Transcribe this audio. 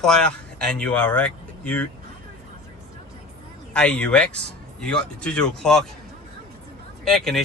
Player and AUX. You got your digital clock, air conditioning.